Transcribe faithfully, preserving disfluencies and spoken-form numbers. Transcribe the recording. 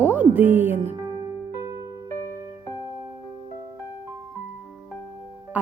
Один.